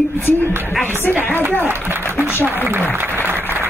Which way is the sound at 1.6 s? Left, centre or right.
Right.